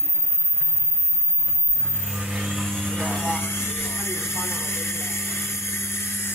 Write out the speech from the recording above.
没有吧？那你翻了好多出来。